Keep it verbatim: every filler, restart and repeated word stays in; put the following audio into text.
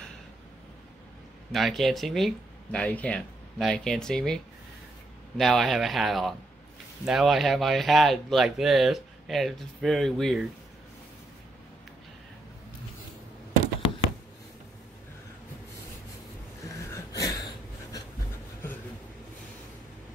Now you can't see me? Now you can't. Now you can't see me? Now I have a hat on. Now I have my hat like this, and it's very weird.